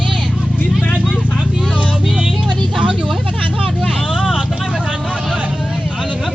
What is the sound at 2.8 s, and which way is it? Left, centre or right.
Vehicle, right.